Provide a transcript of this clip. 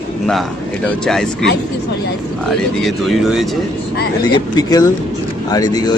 না, এটা হচ্ছে ice cream. Ice cream, sorry, ice cream. আর এদিকে দই রয়েছে, এদিকে পিকেল, আর এদিকে।